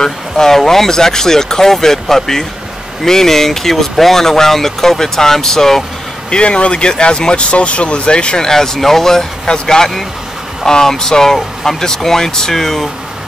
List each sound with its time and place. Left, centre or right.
0.0 s speech: centre
6.3 s speech: left
7.5 s speech: left
8.5 s speech: centre